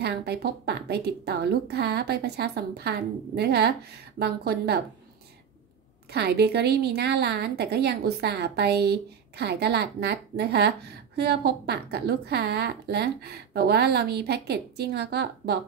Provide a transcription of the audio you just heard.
ทางไปพบปะไปติดต่อลูกค้าไปประชาสัมพันธ์นะคะ บางคนแบบ ขายเบเกอรี่มีหน้าร้าน แต่ก็ยังอุตส่าห์ไปขายตลาดนัดนะคะ เพื่อพบปะกับลูกค้าและแบบว่าเรามีpackaging แล้วก็บอก